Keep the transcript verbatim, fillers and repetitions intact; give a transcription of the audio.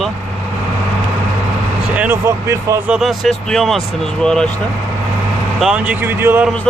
İşte en ufak bir fazladan ses duyamazsınız bu araçta. Daha önceki videolarımızda